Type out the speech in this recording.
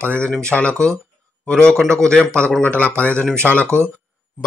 15 నిమిషాలకు, ఉరవకొండకు ఉదయం 11 గంటల 15 నిమిషాలకు.